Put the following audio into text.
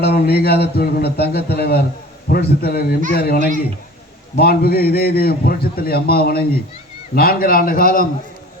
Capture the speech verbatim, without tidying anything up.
நீங்காத தொழில் கொண்ட தங்கத் தலைவர் புரட்சித் தலைவர் எம்ஜிஆரை வணங்கி, மாண்புமிகு இதய தெய்வம் புரட்சித் தலைவி அம்மா வணங்கி, நான்கு ஆண்டு காலம்.